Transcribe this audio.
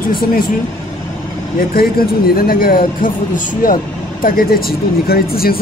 据说明书，也可以根据你的那个客户的需要，大概在几度，你可以自行。